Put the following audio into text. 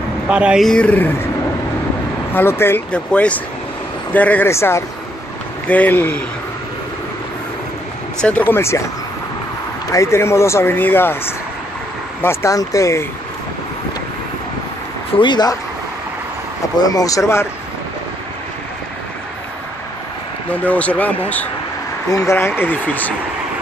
Para ir al hotel después de regresar del centro comercial. Ahí tenemos dos avenidas bastante fluidas, la podemos observar, donde observamos un gran edificio.